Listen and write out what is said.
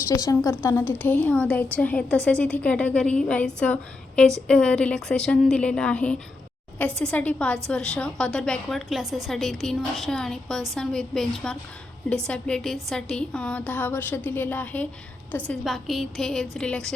Registration करताना तिथे द्यायचे आहे. तसेच इथे category wise age relaxation दिलेलं आहे. एससीसाठी 5 वर्ष, अदर बॅकवर्ड क्लासेससाठी 3 वर्ष आणि person with benchmark डिसॅबिलिटीजसाठी 10 वर्ष दिलेलं आहे. तसेच बाकी इथे एज रिलॅक्सेशन.